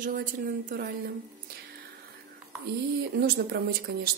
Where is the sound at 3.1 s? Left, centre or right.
Right.